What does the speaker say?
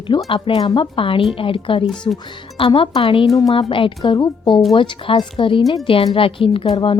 આપણે આમાં પાણી એડ કરીશું. આમાં પાણીનું માપ એડ કરવું બહુ જ ખાસ કરીને ધ્યાન રાખીને કરવાનું.